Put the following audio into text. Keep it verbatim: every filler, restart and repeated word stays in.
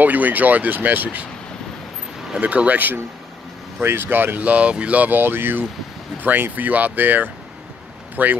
Hope you enjoyed this message and the correction. Praise God in love. We love all of you. We're praying for you out there. Pray.